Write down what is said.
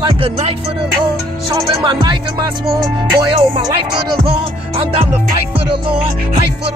Like a knife for the Lord, sharpen my knife and my sword. Boy, oh, my life to the Lord. I'm down to fight for the Lord, hype for the